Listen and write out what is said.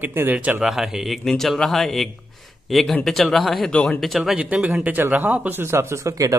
कितनी देर चल रहा है, एक दिन चल रहा है, एक घंटे चल रहा है, 2 घंटे चल रहा है, जितने भी घंटे चल रहा है आप उस हिसाब से इसका KW।